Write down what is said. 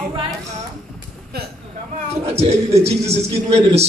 Can I tell you that Jesus is getting ready to